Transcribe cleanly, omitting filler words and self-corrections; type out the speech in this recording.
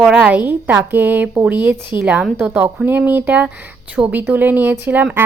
পরাই, তাকে পরিয়েছিলাম, তো তখনই আমি এটা ছবি তুলে নিয়েছিলাম।